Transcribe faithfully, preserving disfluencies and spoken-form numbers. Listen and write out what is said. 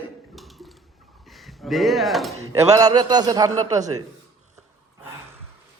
দে। এবাৰ আৰু এটা আছে, ঠাণ্ডাটো আছে।